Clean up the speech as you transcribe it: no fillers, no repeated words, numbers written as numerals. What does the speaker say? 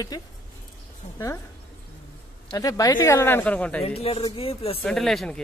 అంటే బయటికి వెళ్ళడానికి అనుకుంటా ఇది. వెంటిలేటర్ కి ప్లస్ వెంటిలేషన్ కి.